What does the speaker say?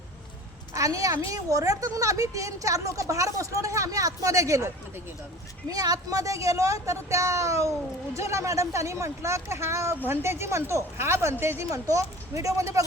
आणि आम्ही ओरडतो म्हणून आम्ही तीन चार लोक बाहेर बसलो नाही, आम्ही आतमध्ये गेलो. मी आतमध्ये गेलो तर त्या उज्ज्वला मॅडम त्यांनी म्हटलं की हा भंतेजी म्हणतो, हा भंतेजी म्हणतो, व्हिडिओमध्ये.